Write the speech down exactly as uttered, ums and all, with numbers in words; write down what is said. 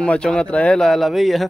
Machón a traerla de la villa.